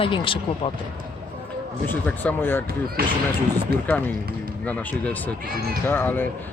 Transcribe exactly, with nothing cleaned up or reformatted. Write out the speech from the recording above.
Największe kłopoty? Myślę, tak samo jak w pierwszym meczu ze zbiórkami na naszej desce przeciwnika, ale.